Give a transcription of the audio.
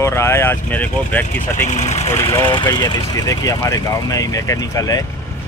हो रहा है आज मेरे को ब्रेक की सेटिंग थोड़ी लो हो गई है, तो इसलिए देखिए हमारे गांव में ही मैकेनिकल है।